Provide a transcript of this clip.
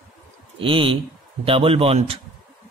A double bond.